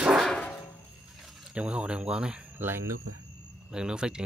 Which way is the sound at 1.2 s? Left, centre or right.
Centre.